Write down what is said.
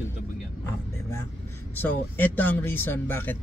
Oh, diba? So, ito ang reason bakit.